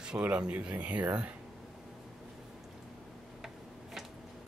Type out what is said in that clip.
Fluid I'm using here.